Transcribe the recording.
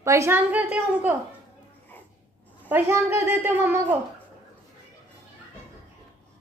परेशान करते हो हमको, परेशान कर देते हो मम्मा को।